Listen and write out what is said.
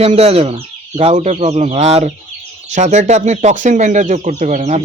দেওয়া যাবে না, গাউটের প্রবলেম হয়। আর সাথে একটা আপনি টক্সিন বাইন্ডার যোগ করতে পারেন।